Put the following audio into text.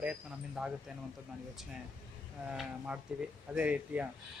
ಪ್ರಯತ್ನ ನಮ್ಮಿಂದ ಆಗುತ್ತೆ ಅನ್ನುವಂಥದ್ದು ನಾನು ಯೋಚನೆ ಮಾಡ್ತೀವಿ. ಅದೇ ರೀತಿಯ.